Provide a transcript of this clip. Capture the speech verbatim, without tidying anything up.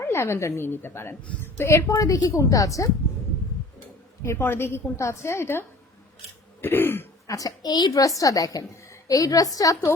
Lavender নিয়ে নিতে পারেন। তো এরপরে দেখি কোনটা আছে, এরপরে দেখি কোনটা আছে এটা। আচ্ছা, এই ড্রেসটা দেখেন, এই ড্রেসটা তো।